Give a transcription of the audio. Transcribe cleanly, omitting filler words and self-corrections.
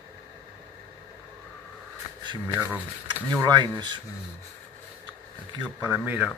Sin mirarlo. New Line es aquí el Panamera.